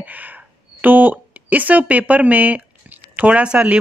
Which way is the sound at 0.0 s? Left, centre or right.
Right.